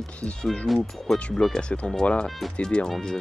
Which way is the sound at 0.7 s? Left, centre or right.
Centre.